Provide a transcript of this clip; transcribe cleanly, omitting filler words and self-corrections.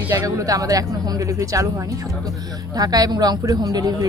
জায়গাগুলোতে আমাদের এখনও হোম ডেলিভারি চালু হয়নি, শুধু ঢাকা এবং রংপুরে হোম ডেলিভারি।